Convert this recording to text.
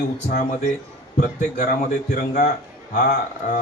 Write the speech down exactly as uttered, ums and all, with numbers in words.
उत्साहामध्ये प्रत्येक घरामध्ये तिरंगा हा.